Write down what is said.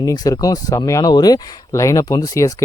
Innings இருக்கும். செம்மையான ஒரு லைனப் வந்து சிஎஸ்கே.